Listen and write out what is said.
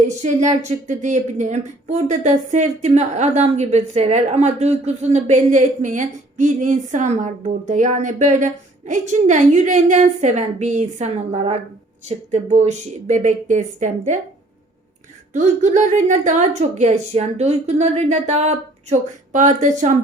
Şeyler çıktı diyebilirim. Burada da sevdiğimi adam gibi sever ama duygusunu belli etmeyen bir insan var burada. Yani böyle içinden, yüreğinden seven bir insan olarak çıktı bu bebek destemde. Duygularıyla daha çok yaşayan, duygularıyla daha çok bağdaşan.